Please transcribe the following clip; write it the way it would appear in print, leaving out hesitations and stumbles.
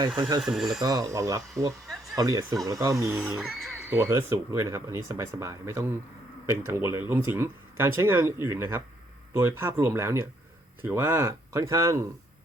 ค่อนข้าง smooth แล้วก็รองรับพวกความละเอียดสูง แล้วก็มี ตัวเฮิร์ตสูงด้วยนะครับ อันนี้สบายๆ ไม่ต้องเป็นกังวลเลย รวมถึงการใช้งานอื่นนะครับ โดยภาพรวมแล้วเนี่ย ถือว่าค่อนข้าง